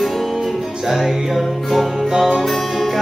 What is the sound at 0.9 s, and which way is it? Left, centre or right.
Music, centre.